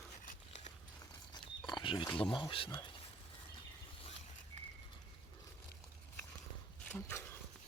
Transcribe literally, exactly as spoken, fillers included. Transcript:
Вже відламався навіть. Оп.